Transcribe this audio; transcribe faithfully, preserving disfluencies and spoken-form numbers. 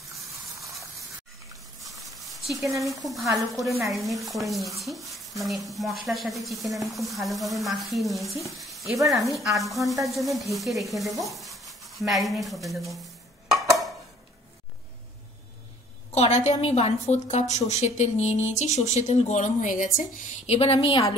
Chicken আমি খুব ভালো করে ম্যারিনেট করে নিয়েছি, মানে মশলার সাথে চিকেন আমি খুব ভালোভাবে মাখিয়ে নিয়েছি। এবার আমি আধ ঘন্টার জন্য ঢেকে রেখে দেবো, ম্যারিনেট হতে দেবো। কড়াতে আমি one fourth cup সর্ষের তেল নিয়ে নিয়েছি। সর্ষের তেল গরম হয়ে গেছে। এবার আমি আলু।